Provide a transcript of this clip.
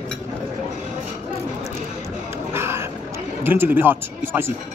Green chili, very hot, spicy.